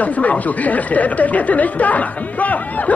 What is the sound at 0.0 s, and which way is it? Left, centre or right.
Speech, left.